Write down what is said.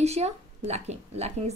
Lacking. Lacking is